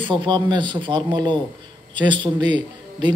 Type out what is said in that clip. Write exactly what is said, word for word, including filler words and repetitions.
Performance ఫార్మాలో చేస్తుంది. దీని.